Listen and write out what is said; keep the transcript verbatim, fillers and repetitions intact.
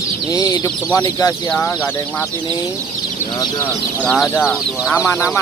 Ini hidup semua nih guys ya, nggak ada yang mati nih. Nggak ada. Nggak ada. Aman aman.